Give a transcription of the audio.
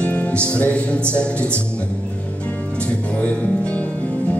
Ist frech und zeigt die Zunge dem Alten.